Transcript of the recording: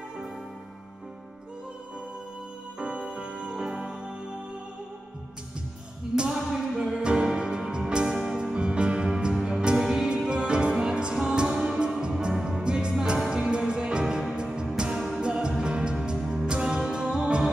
Mockingbird, please. Your pretty burns my tongue, makes my fingers ache, my blood run.